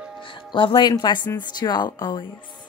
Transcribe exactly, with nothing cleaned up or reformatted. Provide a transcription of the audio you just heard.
Love, light, and blessings to you all always.